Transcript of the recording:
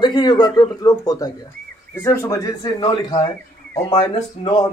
देखिए योगात्मक प्रतिलोम होता क्या, जैसे हम समझिए, जैसे 9 लिखा है और -9 हम।